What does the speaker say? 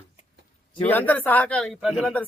మీ అందరి సహకారం, ఈ ప్రజలందరి.